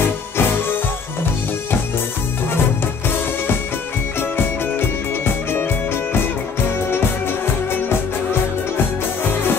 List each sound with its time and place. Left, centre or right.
0.0 s music: left
4.2 s music: left